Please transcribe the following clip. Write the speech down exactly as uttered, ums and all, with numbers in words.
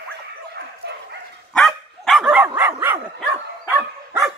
(no speech)